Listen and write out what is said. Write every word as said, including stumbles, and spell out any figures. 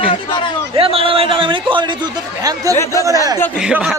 এ মারামারি টারামারি করে যুদ্ধ ভ্যান যুদ্ধ করে।